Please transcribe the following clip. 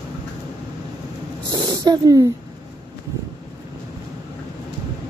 7.